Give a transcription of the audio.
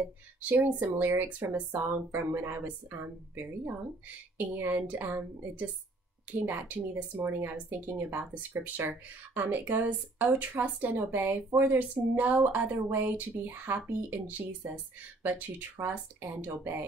Sharing some lyrics from a song from when I was very young, and it just came back to me this morning. I was thinking about the scripture. It goes, "Oh, trust and obey, for there's no other way to be happy in Jesus but to trust and obey."